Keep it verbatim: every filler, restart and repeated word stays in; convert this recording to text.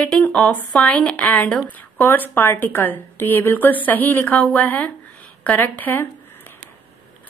Of fine and coarse particle, तो ये बिल्कुल सही लिखा हुआ है, करेक्ट है।